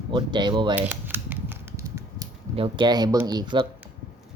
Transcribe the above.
อดใจบ่ไหว เดี๋ยวแกะให้เบิ่งอีกสัก